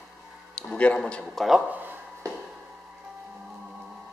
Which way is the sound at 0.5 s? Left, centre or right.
Centre.